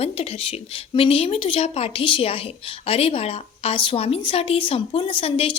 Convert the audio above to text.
ठरशील. मी नेहमी तुझ्या पाठीशी आहे. अरे बाळा, आज स्वामींसाठी संपूर्ण संदेश.